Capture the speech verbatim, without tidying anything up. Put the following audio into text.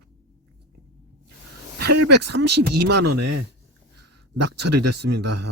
팔백삼십이만 원에 낙찰이 됐습니다.